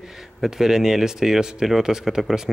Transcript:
Bet velenėlis tai yra sudėliotas, kad ta prasme.